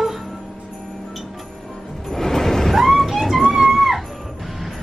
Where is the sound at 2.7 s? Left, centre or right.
Centre.